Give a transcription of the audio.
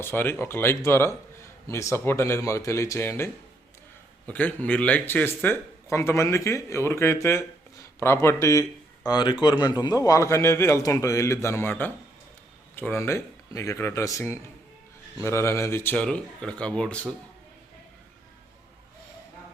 Sorry, ఒక like ద్వారా మీ support అనేది మాకు తెలియచేయండి. ఓకే, మీరు లైక్ చేస్తే కొంతమందికి ఎవరికైతే ప్రాపర్టీ రిక్వైర్మెంట్ ఉందో వాళ్ళకనేది వెళ్తుంటుంది, వెళ్ళిద్ది అనమాట. చూడండి, మీకు ఇక్కడ డ్రెస్సింగ్ మిర్రర్ అనేది ఇచ్చారు. ఇక్కడ కబోర్డ్స్.